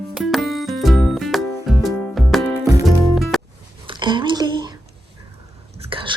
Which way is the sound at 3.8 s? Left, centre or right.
Centre.